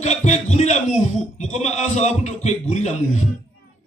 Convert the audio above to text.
Ukakwegurira muvhu, mukoma Asa vakutokwegurira muvhu.